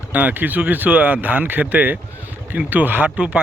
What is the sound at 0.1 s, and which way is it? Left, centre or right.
Speech, right.